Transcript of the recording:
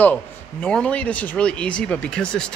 So normally this is really easy, but because this